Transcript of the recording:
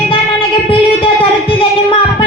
ನನಗೆ ಬಿಳಿದ ತರುತ್ತಿದೆ. ನಿಮ್ಮ ಅಪ್ಪ.